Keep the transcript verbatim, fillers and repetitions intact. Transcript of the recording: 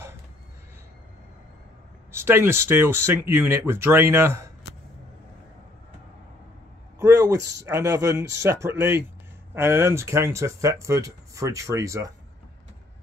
Stainless steel sink unit with drainer. Grill with an oven separately, and an under-counter Thetford fridge freezer.